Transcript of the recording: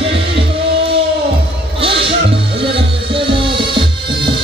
Hoy agradecemos.